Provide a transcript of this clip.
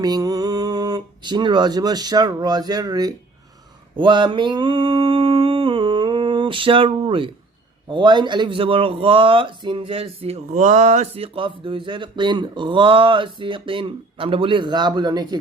মিন শিন র জবর শার র জের রি, ওয়া মিন শাররি। গাইন আলিফ জবর গ, সিন জের সি, গ সি, কফ দুই জের কিন, গাসিকিন। আমরা বলি গা বলি অনেকে।